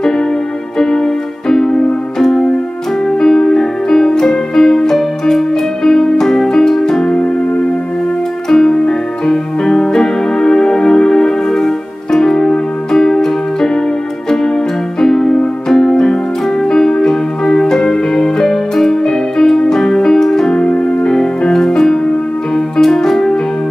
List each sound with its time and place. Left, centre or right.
0.7 s keyboard: centre
5.9 s music: centre
8.5 s music: centre
15.0 s keyboard: centre
16.6 s music: centre
20.5 s music: left
21.1 s music: centre